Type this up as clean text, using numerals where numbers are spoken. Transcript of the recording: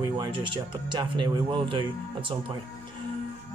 Wee while just yet, but definitely we will do at some point.